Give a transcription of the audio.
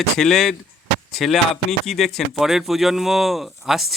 ছেলে ছেলে আপনি কি দেখছেন, পরের প্রজন্ম আসছে?